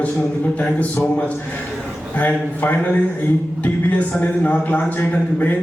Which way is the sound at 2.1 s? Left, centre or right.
Left.